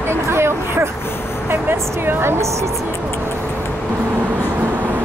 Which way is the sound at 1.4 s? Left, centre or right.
Right.